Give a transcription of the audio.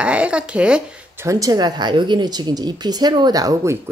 빨갛게 전체가 다, 여기는 지금 이제 잎이 새로 나오고 있고요.